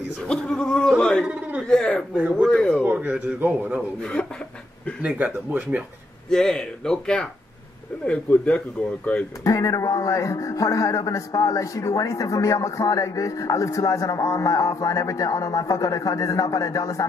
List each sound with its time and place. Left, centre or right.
0.3 s speech: centre
1.2 s a sound: centre
1.7 s speech: centre
2.8 s speech: right
4.0 s speech: centre
5.0 s speech: right
6.3 s speech: centre
9.4 s a man's voice: left